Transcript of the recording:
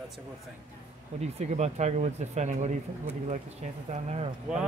That's a good thing. What do you think about Tiger Woods defending? What do you think? What do you like his chances down there? Well,